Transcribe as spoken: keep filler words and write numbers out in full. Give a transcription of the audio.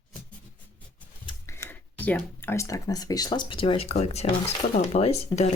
Є, ось так у нас вийшло. Сподіваюсь, колекція вам сподобалась. До